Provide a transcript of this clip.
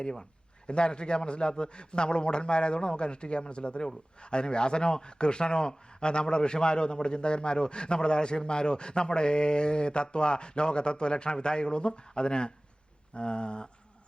കാര്യമാണ്. എന്താ അനുഷ്ഠിക്കാൻ മനസ്സിലാത്തത്? നമ്മൾ മൂഢന്മാരായതുകൊണ്ട് നമുക്ക് അനുഷ്ഠിക്കാൻ മനസ്സിലാത്തതേ ഉള്ളൂ. അതിന് വ്യാസനോ കൃഷ്ണനോ നമ്മുടെ ഋഷിമാരോ നമ്മുടെ ചിന്തകന്മാരോ നമ്മുടെ ദാർശനികന്മാരോ നമ്മുടെ ലോകതത്വ ലക്ഷണ വിധായികളൊന്നും അതിന്.